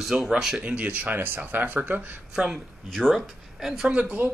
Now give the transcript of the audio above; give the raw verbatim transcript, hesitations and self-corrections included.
Brazil, Russia, India, China, South Africa, from Europe, and from the global.